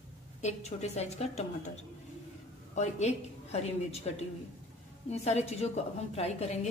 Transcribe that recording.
एक छोटे साइज का टमाटर और एक हरी मिर्च कटी हुई। इन सारे चीज़ों को अब हम फ्राई करेंगे।